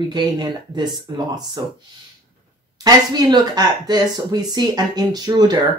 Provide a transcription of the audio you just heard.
Regaining this loss. So as we look at this, we see an intruder.